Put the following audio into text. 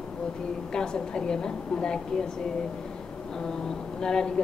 ओथी काँसक थरियामा राखके हसे नारायणी।